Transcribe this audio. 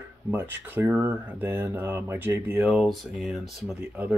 Much clearer than my JBLs and some of the other.